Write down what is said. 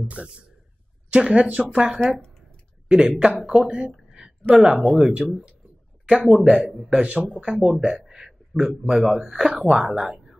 Trước hết xuất phát hết, cái điểm căn cốt hết, đó là mỗi người chúng, các môn đệ, đời sống của các môn đệ được mời gọi khắc họa lại.